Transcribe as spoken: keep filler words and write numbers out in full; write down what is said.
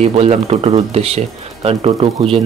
বললাম টোটোর উদ্দেশ্যে, কারণ টোটো খুঁজে।